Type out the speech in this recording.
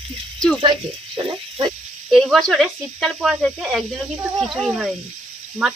চুপ হয়েছে শোনা। এই বছরে শীতকাল পড়া থেকে একদিনও কিন্তু খিচুড়ি হয়নি। মা।